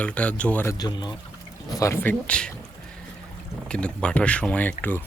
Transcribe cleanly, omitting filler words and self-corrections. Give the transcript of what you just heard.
জোয়ারের জন্য পারফেক্ট, কিন্তু ভাটার সময় একটু।